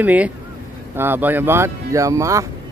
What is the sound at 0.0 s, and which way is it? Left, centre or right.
Speech, centre.